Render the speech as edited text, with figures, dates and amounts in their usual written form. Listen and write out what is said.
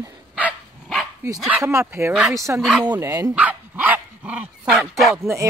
Used to come up here every Sunday morning. Thank God not here.